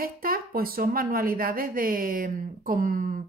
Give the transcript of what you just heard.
Estas pues son manualidades con